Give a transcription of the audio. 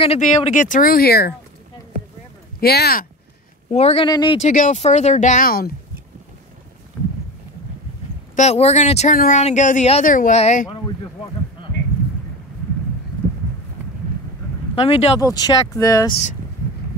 Going to be able to get through here. Yeah. We're going to need to go further down. But we're going to turn around and go the other way. Why don't we just walk up? Let me double check this.